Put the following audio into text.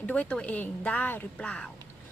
ด้วยตัวเองได้หรือเปล่า